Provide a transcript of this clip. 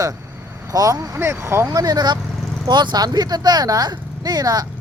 ของนี่ ของอันนี้นะครับ ปลอดสารพิษแต๊ๆ นะ นี่นะ